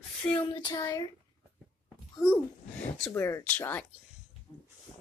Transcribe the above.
Film the tire. Ooh, it's a weird shot.